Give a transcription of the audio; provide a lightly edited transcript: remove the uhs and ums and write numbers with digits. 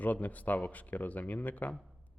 Жодних вставок шкірозамінника.